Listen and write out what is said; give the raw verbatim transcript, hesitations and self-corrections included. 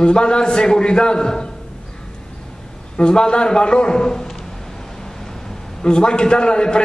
Nos va a dar seguridad, nos va a dar valor, nos va a quitar la depresión.